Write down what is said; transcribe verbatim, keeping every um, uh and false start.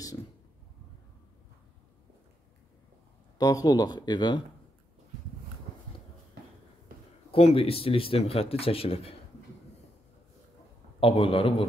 Daxil olaq evə. Kombi istilik sistemi xətti çəkilib. Aboyları vurulub.